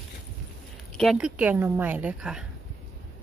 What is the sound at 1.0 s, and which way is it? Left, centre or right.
Speech, centre.